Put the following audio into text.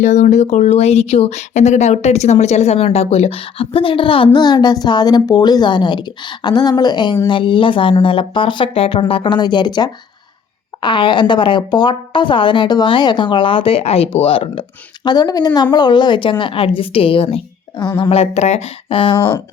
അതുകൊണ്ട് ഇത് കൊള്ളുമായിരിക്കുമോ എന്നൊക്കെ ഡൗട്ടടിച്ച് നമ്മൾ ചില സമയം ഉണ്ടാക്കുമല്ലോ. അപ്പം വേണ്ട അന്ന് വേണ്ട സാധനം പൊളി സാധനമായിരിക്കും. അന്ന് നമ്മൾ നല്ല സാധനമാണ് നല്ല പെർഫെക്റ്റായിട്ട് ഉണ്ടാക്കണമെന്ന് വിചാരിച്ചാൽ എന്താ പറയുക, പൊട്ട സാധനമായിട്ട് വായ വെക്കാൻ കൊള്ളാതെ ആയി പോകാറുണ്ട്. അതുകൊണ്ട് പിന്നെ നമ്മളുള്ളത് വെച്ചങ്ങ് അഡ്ജസ്റ്റ് ചെയ്യുമെന്നേ. നമ്മളെത്ര.